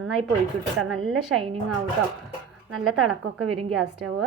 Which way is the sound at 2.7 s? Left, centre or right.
Right.